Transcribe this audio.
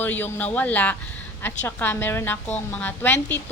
Yung nawala at saka meron akong mga 22.